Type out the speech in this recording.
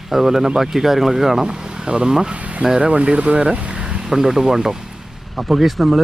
അതുപോലെ തന്നെ ബാക്കി കാര്യങ്ങളൊക്കെ കാണാം. അപ്പോൾ നമ്മ നേരെ വണ്ടി എടുത്ത് നേരെ ഫ്രണ്ടോട്ട് പോകാം കേട്ടോ. അപ്പോൾ ഗൈസ്, നമ്മൾ